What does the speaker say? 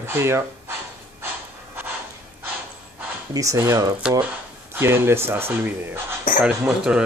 Energía, diseñado por quien les hace el video. Acá les muestro.